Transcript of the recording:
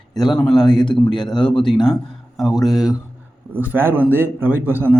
இதெல்லாம் நம்மளால் ஏற்றுக்க முடியாது. அதாவது பார்த்திங்கன்னா ஒரு ஃபேர் வந்து ப்ரைவேட் பஸ்ஸாக இருந்தால்.